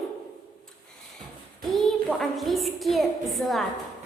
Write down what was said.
І по-англійськи Злата.